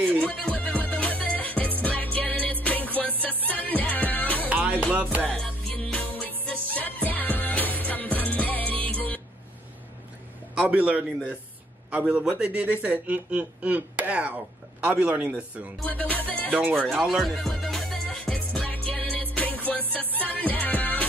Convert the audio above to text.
Whip it, whip it, whip it, whip it. It's black and it's pink once the sundown. I love that. You know it's a shutdown. I'll be learning this. What they did, they said, bow. I'll be learning this soon. Don't worry, I'll learn it soon. It's black and it's pink once the sundown.